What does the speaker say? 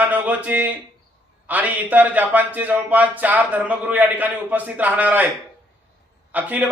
नोगोची आणि इतर जपानचे जवळपास 4 धर्मगुरू या ठिकाणी उपस्थित राहणार आहेत. अखिल.